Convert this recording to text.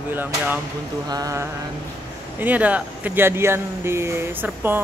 Bilang ya ampun Tuhan. Ini ada kejadian di Serpong.